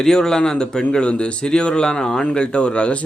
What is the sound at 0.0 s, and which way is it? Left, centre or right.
A man's voice, centre.